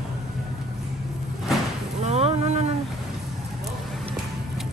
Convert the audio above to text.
No, no, no, no.